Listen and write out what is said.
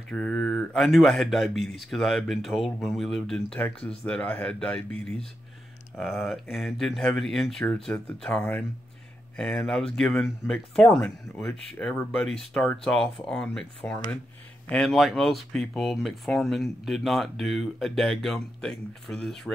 I knew I had diabetes because I had been told when we lived in Texas that I had diabetes, and didn't have any insurance at the time. And I was given metformin, which everybody starts off on metformin. And like most people, metformin did not do a daggum thing for this.